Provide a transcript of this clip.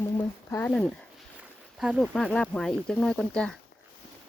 เบิ่ง พานั่น พาลูกหมากลาบหอยอีกจักหน่อยก่อนจ้า